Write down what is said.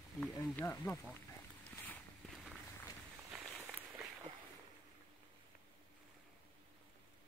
I en jävla fart.